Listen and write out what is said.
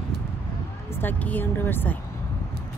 Está aquí en Riverside.